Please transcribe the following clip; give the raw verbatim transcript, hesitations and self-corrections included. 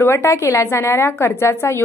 पुरवठा केला जाणाऱ्या कर्जाचा.